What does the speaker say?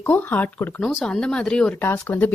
Heart கொடுக்கணும். So அந்த மாதிரி ஒரு டாஸ்க் வந்து.